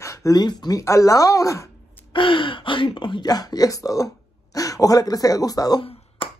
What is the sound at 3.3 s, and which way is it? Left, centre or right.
Speech, left.